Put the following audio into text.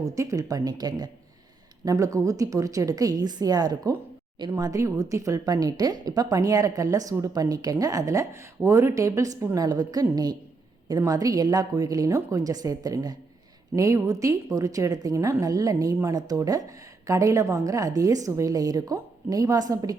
ஊற்றி ஃபில் பண்ணிக்கங்க. நம்மளுக்கு ஊற்றி பொரிச்சு எடுக்க ஈஸியாக இருக்கும். இது மாதிரி ஊற்றி ஃபில் பண்ணிவிட்டு இப்போ பணியாரக்கல்ல சூடு பண்ணிக்கங்க. அதில் 1 டேபிள் ஸ்பூன் அளவுக்கு நெய் இது மாதிரி எல்லா குழிகளிலும் கொஞ்சம் சேர்த்துருங்க. நெய் ஊற்றி பொரிச்சு எடுத்திங்கன்னா நல்ல நெய் மணத்தோட கடையில் வாங்குகிற அதே சுவையில் இருக்கும். நெய் வாசம்.